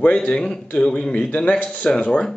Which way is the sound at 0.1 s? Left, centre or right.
Centre.